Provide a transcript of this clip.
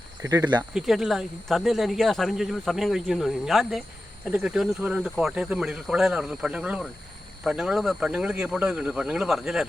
കിട്ടിയിട്ടില്ല. കിട്ടിയിട്ടില്ല, തന്നില്ല. എനിക്ക് ആ സമയം ചോദിച്ചപ്പോൾ സമയം കഴിഞ്ഞു. ഞാൻ എന്റെ കെട്ടിയവന് സുഖമുണ്ട്, കോട്ടയത്ത് മെഡിക്കൽ കോളേജിലായിരുന്നു. പെണ്ണുങ്ങൾ പറഞ്ഞു, പെണ്ണുങ്ങൾ കീപ്പോട്ട് പോയിട്ടുണ്ട്. പെണ്ണുങ്ങൾ പറഞ്ഞില്ല.